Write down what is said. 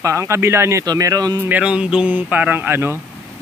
Ang kabila nito, meron dung parang ano,